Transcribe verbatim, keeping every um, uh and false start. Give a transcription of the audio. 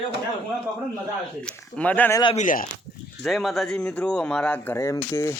મજા નહીં લાવી લ્યા. જય માતાજી મિત્રો, અમારા ઘરે એમ કે.